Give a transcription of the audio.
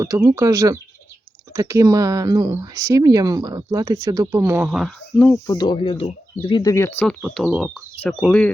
Тому, каже, таким ну, сім'ям платиться допомога, ну, по догляду, 2900 потолок. Це коли.